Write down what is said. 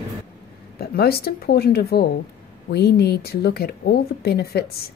But most important of all, we need to look at all the benefits